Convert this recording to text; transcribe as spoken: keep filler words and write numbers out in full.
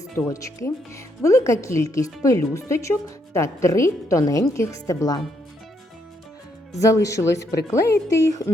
Листочки, велика кількість пелюсточок та три тоненьких стебла. Залишилось приклеїти їх.